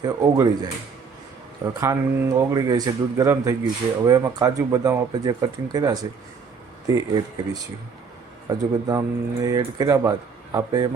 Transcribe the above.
એ ઓગળી જાય. હવે ખાંડ ઓગળી ગઈ છે, દૂધ ગરમ થઈ ગયું છે. હવે એમાં કાજુ બદામ આપણે જે કટિંગ કર્યા છે તે એડ કરીશું. કાજુ બદામ એડ કર્યા બાદ આપણે એમાં.